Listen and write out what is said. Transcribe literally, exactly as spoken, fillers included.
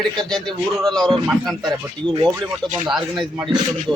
ಅಂಬೇಡ್ಕರ್ ಜಯಂತಿ ಊರೂರಲ್ಲಿ ಅವ್ರವ್ರು ಮಾಡ್ಕೊಂತಾರೆ. ಬಟ್ ಇವ್ರು ಹೋಬಳಿ ಮಟ್ಟದ ಒಂದು ಆರ್ಗನೈಸ್ ಮಾಡಿ ಇಷ್ಟೊಂದು.